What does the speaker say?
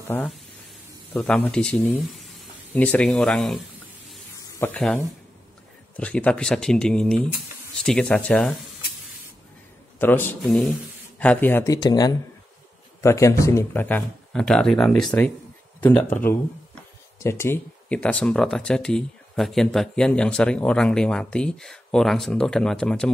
Terutama di sini. Ini sering orang pegang. Terus kita bisa dinding ini sedikit saja. Terus ini hati-hati dengan bagian sini belakang. Ada aliran listrik, itu tidak perlu. Jadi kita semprot aja di bagian-bagian yang sering orang lewati, orang sentuh dan macam-macam.